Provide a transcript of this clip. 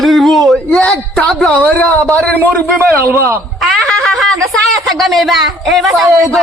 এক টাবলা মারা বাড়ির মুরব্বি মার আলবাম। আহা হা হা, সায়া থাকবা মেবা এবার।